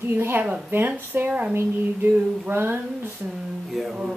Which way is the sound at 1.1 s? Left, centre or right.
Right.